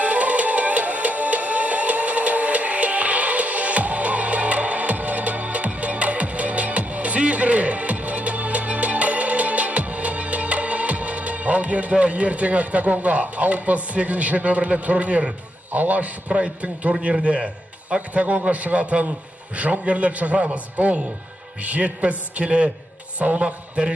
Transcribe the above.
Тигры. Ал енді ертең октагонға 68-ші нөмірлі турнир, Алаш Прайдтың турниріне октагонға шығатын жауынгерлер шақырамыз. Бұл 70 келі салмақ.